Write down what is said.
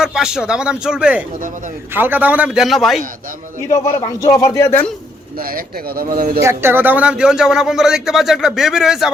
500। দামাদাম চলবে? হালকা দামাদামি দেন না ভাই, ঈদ অফারে ভাঙচুর অফার দিয়ে দেন। না, 1 টাকা দামাদামি। 1 টাকা দামাদামি দেওয়া যাবো না। বন্ধুরা দেখতে পাচ্ছেন একটা বেবি রয়েছে।